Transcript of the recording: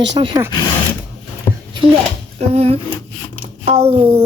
Heh. Şimdi al.